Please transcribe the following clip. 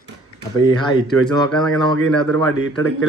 അപ്പൊ ഈ ഹൈറ്റ് വെച്ച് നോക്കാണെങ്കിൽ നമുക്ക് ഇതിനകത്തൊരു വടിയിട്ടെടുക്കൽ.